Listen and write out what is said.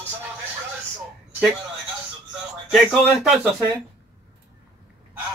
¿Qué? ¿Qué con descalzo hacer?